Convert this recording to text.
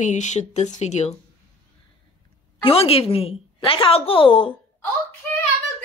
You shoot this video. You won't give me. Like, I'll go. Okay, I'm not.